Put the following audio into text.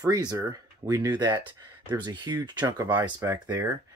Freezer, we knew that there was a huge chunk of ice back there.